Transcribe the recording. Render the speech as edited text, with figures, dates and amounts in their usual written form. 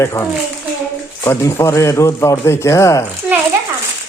এখন কদিন পরে রোদ বাড় দেখে। না, এটা খাবো।